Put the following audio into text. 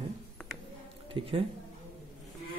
ठीक है।